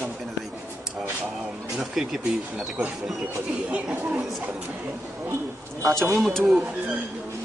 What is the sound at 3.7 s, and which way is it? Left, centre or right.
Speech, centre.